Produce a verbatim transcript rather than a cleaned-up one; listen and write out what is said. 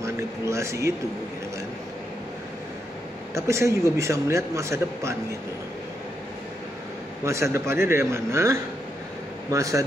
Manipulasi itu gitu kan. Tapi saya juga bisa melihat masa depan gitu. Masa depannya dari mana? Masa